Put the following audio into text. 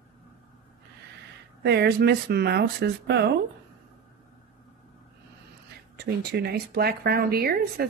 There's Miss Mouse's bow. Between two nice black round ears.